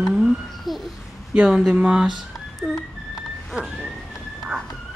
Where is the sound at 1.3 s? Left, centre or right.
Centre.